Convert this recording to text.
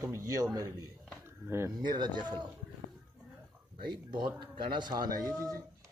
तुम ये हो मेरे लिए, मेरे राज्य फैलाओ। भाई बहुत कहना आसान है ये चीज़ें।